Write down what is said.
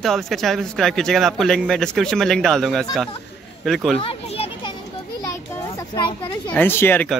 तो आप इसका चैनल भी सब्सक्राइब कीजिएगा, मैं आपको लिंक में डिस्क्रिप्शन में लिंक डाल दूंगा इसका। बिल्कुल। और भैया के चैनल को भी लाइक करो, सब्सक्राइब करो, एंड शेयर करो।